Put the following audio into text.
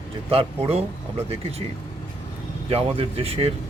যে তারপরেও আমরা দেখেছি যে আমাদের দেশের।